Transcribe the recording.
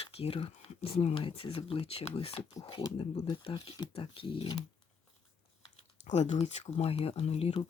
Шкіру знімається з обличчя, висип уходить, буде так і так і є. Кладовицьку магію анулірую.